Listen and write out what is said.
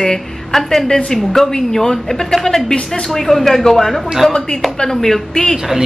Ang tendency mo, gawin yon. Eh, ba't ka pa nag-business kung ikaw ang gagawa, no? Kung ikaw magtitimpla ng milk tea? Tsaka.